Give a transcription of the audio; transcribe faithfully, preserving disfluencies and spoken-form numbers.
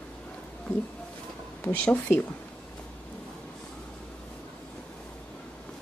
E puxa o fio.